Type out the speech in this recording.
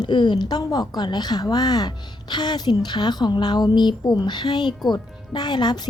อื่นต้องบอกก่อนเลยค่ะว่า ถ้าสินค้าของเรามีปุ่มให้กดได้รับ